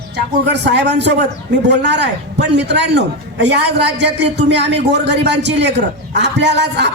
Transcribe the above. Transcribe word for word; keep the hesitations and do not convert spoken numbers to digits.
चाकूरकर साहेबांसोबत मी बोलणार आहे. पण मित्रांनो, याच राज्यातली तुम्ही आम्ही गोरगरिबांची लेकरं, आपल्यालाच.